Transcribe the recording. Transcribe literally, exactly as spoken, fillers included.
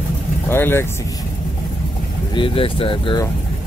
Bye, Lexi. See you next time, girl.